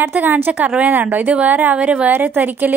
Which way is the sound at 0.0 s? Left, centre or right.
Right.